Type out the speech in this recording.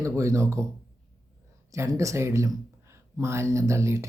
ഒന്ന് പോയി നോക്കൂ, രണ്ട് സൈഡിലും മാലിന്യം തള്ളിയിട്ട്.